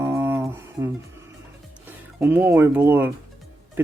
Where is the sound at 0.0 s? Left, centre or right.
Centre.